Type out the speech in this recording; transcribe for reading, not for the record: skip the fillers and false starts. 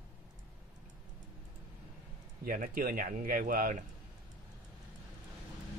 Giờ nó chưa nhận driver nè.